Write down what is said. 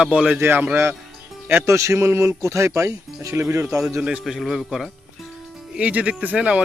বলে যে আমরা এত শিমুলমূল কোথায় পাই, আসলে ভিডিওটা তাদের জন্য স্পেশালভাবে করা। এই যে দেখতেছেন আমার।